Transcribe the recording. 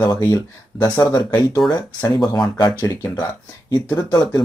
வகையில் தசரதர் கைத்தொழ சனி பகவான் காட்சியளிக்கின்றார். இத்திருத்தலத்தில்.